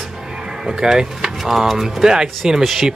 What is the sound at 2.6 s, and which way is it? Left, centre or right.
Speech, centre.